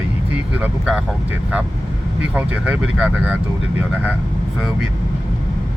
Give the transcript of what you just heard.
อีกที่คือลำลูกกาคลอง7ครับ ที่คลอง7ให้บริการแต่งานจูนอย่างเดียวนะฮะ service.